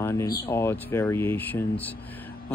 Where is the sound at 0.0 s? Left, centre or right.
Centre.